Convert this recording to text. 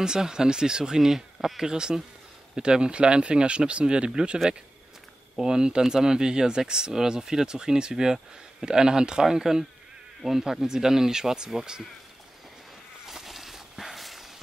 Dann ist die Zucchini abgerissen. Mit dem kleinen Finger schnipsen wir die Blüte weg und dann sammeln wir hier 6 oder so viele Zucchinis, wie wir mit einer Hand tragen können, und packen sie dann in die schwarze Boxen.